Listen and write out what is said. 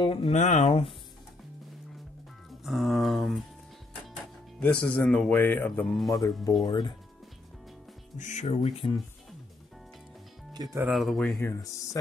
Now, this is in the way of the motherboard. I'm sure we can get that out of the way here in a second.